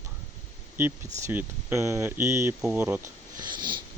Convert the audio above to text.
І підсвіт, і поворот.